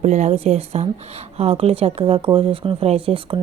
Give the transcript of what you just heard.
లాగా చేస్తాం. ఆకులు చక్కగా కోసేసుకుని ఫ్రై చేసుకున్న.